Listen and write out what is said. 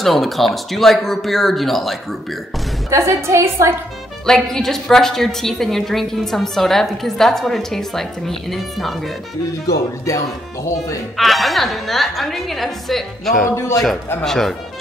Know in the comments, do you like root beer or do you not like root beer? Does it taste like you just brushed your teeth and you're drinking some soda? Because that's what it tastes like to me, and it's not good. You just go, just down it, the whole thing. I'm not doing that. I'm drinking a sip. No, do like chug, chug,